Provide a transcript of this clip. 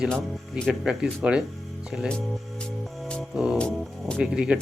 ছিলাম, cricket practice করে ছেলে, তো ওকে ক্রিকেট।